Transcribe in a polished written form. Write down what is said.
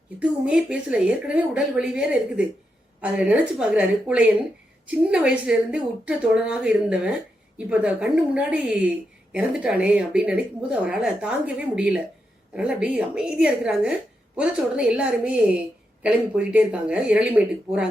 எதுவுமே பேசல. ஏற்கனவே உடல் வலி வேற இருக்குது. அதை நினைச்சு பாக்குறாரு கூழையன். சின்ன வயசுல இருந்து உற்ற தோழனாக இருந்தவன் இப்ப கண்ணு முன்னாடி இறந்துட்டானே அப்படின்னு நினைக்கும் போது அவரால் தாங்கவே முடியல. அதனால அப்படியே அமைதியா இருக்கிறாங்க. புதைச்ச உடனே எல்லாருமே கிளம்பி போய்கிட்டே இருக்காங்க. இரளிமேட்டுக்கு போறாங்க.